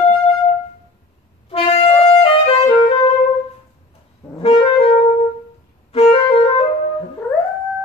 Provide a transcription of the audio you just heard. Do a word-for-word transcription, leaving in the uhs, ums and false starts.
(no speech)